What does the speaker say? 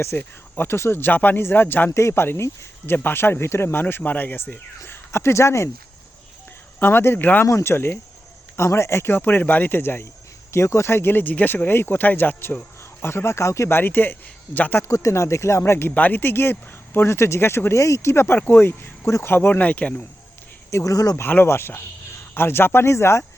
গেছে, অথচ জাপানিজরা জানতেই পারেনি যে বাসার ভিতরে মানুষ মারা গেছে। আপনি জানেন, আমাদের গ্রাম অঞ্চলে আমরা একে অপরের বাড়িতে যাই, কেউ কোথায় গেলে জিজ্ঞাসা করি, এই কোথায় যাচ্ছ? অথবা কাউকে বাড়িতে যাতায়াত করতে না দেখলে আমরা বাড়িতে গিয়ে পর্যন্ত জিজ্ঞাসা করি, এই কী ব্যাপার, কই কোনো খবর নাই কেন? এগুলো হলো ভালোবাসা। আর জাপানিজরা।